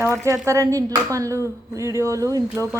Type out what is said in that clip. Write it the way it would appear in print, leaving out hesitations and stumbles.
ఎవరు చేస్తారండి ఇంట్లో పనులు, వీడియోలు ఇంట్లో.